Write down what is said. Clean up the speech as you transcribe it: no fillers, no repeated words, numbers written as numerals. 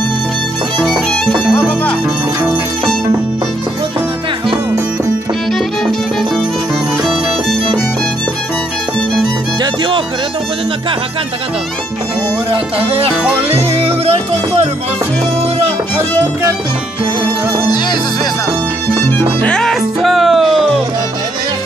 Papá. Ponte una caja, vos. Ya, tío Oscar, ya te voy a poner una caja, canta, canta. Ahora te dejo libre con tu hermosura, haz lo que tú quieras. ¡Eso es fiesta! ¡Eso! Ahora te dejo.